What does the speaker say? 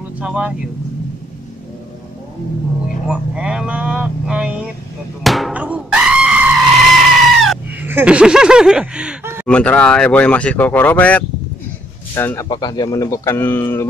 Sawah yeuh. Oh, ieu mah enak ngait gitu mah. Aduh. Sementara Eboy masih kokorobet, dan apakah dia menemukan?